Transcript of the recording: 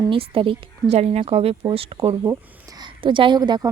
19 তারিখ, জানি না কবে পোস্ট করব। তো যাই হোক, দেখো।